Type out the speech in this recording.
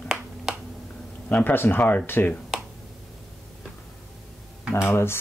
And I'm pressing hard too. Now let's